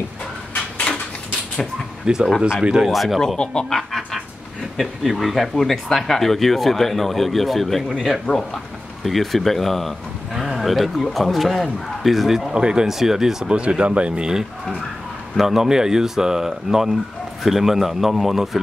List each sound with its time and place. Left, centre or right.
0.9 s a sound: left
2.1 s speech: centre
2.9 s speech: centre
3.3 s speech: centre
8.3 s speech: left
9.0 s speech: centre
12.4 s speech: centre
13.5 s speech: right
15.3 s speech: centre